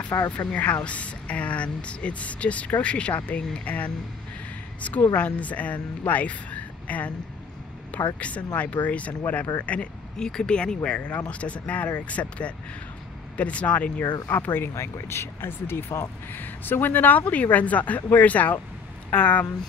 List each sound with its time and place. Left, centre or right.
0.1 s speech: left
0.6 s speech: left
5.1 s speech: left
9.7 s speech: centre
14.2 s speech: left
14.8 s speech: left
16.3 s speech: left